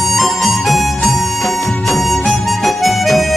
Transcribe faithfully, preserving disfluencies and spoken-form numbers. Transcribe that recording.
(no speech)